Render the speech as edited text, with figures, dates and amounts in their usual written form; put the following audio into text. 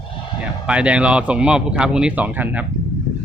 เนี่ยป้ายแดงรอส่งมอบลูกค้าพรุ่งนี้2คันครับ